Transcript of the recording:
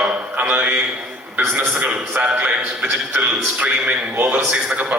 അന്ന് ഈ ബിസിനസ്സുകൾ, satellite, digital, streaming, overseas എന്നൊക്കെ.